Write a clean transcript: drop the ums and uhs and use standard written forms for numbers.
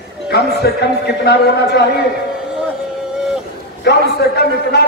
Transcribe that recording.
कम से कम कितना रोना चाहिए? कम से कम इतना।